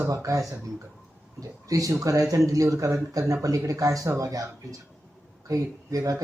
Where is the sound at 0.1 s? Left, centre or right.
Right.